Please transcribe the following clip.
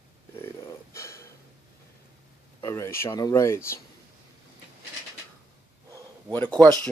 Straight up. All right, Shauna writes, what a question.